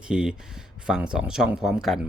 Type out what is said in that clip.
ทีฟัง 2 ช่องพร้อมกัน